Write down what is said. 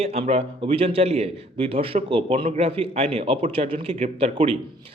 আমরা অভিযান চালিয়ে দুই ধর্ষক ও পর্নোগ্রাফি আইনে অপর চারজনকে গ্রেপ্তার করি।